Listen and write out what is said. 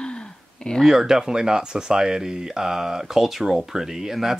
We are definitely not society cultural pretty, and that's